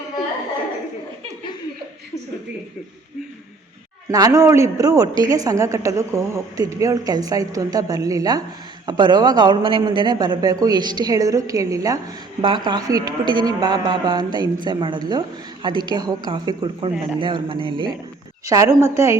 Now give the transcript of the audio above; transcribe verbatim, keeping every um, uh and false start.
ನಾನು ಅವಳಿಬ್ಬರು ಒಟ್ಟಿಗೆ ಸಂಘ ಕಟ್ಟೋದಕ್ಕೆ ಹೋಗ್ತಿದ್ವಿ. ಅವಳು ಕೆಲಸ ಇತ್ತು ಅಂತ ಬರಲಿಲ್ಲ. ಬರೋವಾಗ ಅವ್ರ ಮನೆ ಮುಂದೆನೇ ಬರಬೇಕು. ಎಷ್ಟು ಹೇಳಿದ್ರು ಕೇಳಲಿಲ್ಲ. ಬಾ, ಕಾಫಿ ಇಟ್ಬಿಟ್ಟಿದ್ದೀನಿ, ಬಾ ಬಾ ಬಾ ಅಂತ ಹಿಂಸೆ ಮಾಡಿದ್ಲು. ಅದಕ್ಕೆ ಹೋಗಿ ಕಾಫಿ ಕುಡ್ಕೊಂಡು ಬಂದೆ ಅವ್ರ ಮನೆಯಲ್ಲಿ. ಶಾರು ಮತ್ತು.